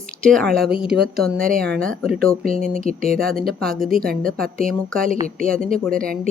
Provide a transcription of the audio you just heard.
Chest അളവ് 21.5 ഒരു ടോപ്പിൽ നിന്ന് കിട്ടിയത്. അതിന്റെ പകുതി കണ്ട് 10.75 കിട്ടി. അതിന്റെ കൂടെ 2.